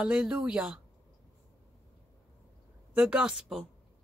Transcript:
Alleluia. The Gospel.